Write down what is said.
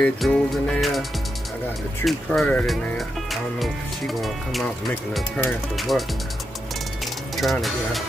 Jewels in there. I got the True Pride in there. I don't know if she gonna come out and make an appearance or what. I'm trying to get her.